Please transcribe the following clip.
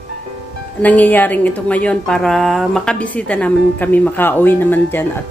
Nangyayaring ito ngayon para makabisita naman kami, makauwi naman dyan at